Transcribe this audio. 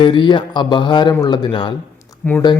ചെറിയ അപഹാരമുള്ളതിനാൽ.